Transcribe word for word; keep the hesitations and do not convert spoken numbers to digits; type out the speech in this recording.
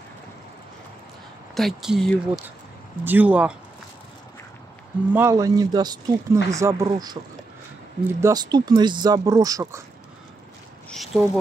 Такие вот дела. Мало недоступных заброшек. Недоступность заброшек. Чтобы